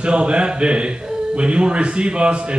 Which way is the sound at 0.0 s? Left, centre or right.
Right.